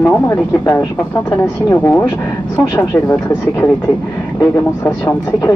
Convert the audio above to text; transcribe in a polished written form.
Membres d'équipage portant un insigne rouge sont chargés de votre sécurité. Les démonstrations de sécurité.